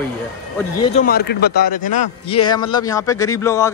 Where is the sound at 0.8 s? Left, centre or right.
Left.